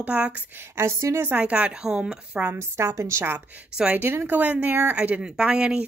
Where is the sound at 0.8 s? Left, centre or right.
Right.